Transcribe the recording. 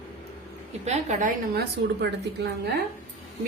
இப்போ கடாய் நம்ம சூடுபடுத்திக்கலாங்க.